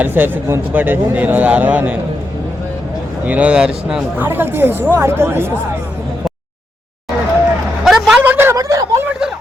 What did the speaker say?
అరిసి అరిసి గొంతు పడేసింది ఈరోజు. అరవా నేను ఈరోజు అరిసిన అనుకో. అడికలు తీసేసు, అడికలు తీసేసు. అరే బాల్ పట్టుకోరా, పట్టుకోరా, బాల్ పట్టుకోరా.